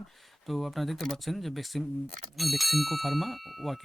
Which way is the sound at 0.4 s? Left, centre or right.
Centre.